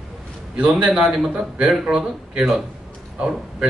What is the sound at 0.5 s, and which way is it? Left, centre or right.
Speech, right.